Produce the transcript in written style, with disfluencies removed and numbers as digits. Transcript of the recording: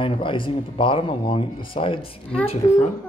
Line of icing at the bottom along the sides and each of the front.